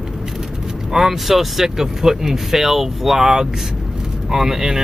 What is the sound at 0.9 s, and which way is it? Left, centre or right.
Speech, centre.